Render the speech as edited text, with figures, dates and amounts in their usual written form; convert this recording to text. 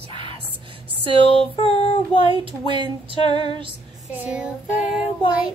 Yes. Silver white winters. Silver white.